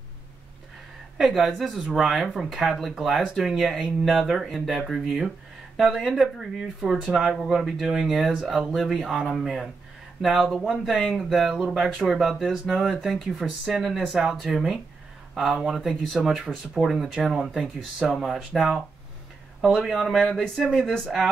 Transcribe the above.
Hey guys, this is Ryan from Catholic Glass doing yet another in-depth review. Now the in-depth review for tonight we're going to be doing is Oliviana Men. Now the one thing, that little backstory about this, Noah, thank you for sending this out to me. I want to thank you so much for supporting the channel and thank you so much. Now, Oliviana Men, they sent me this out.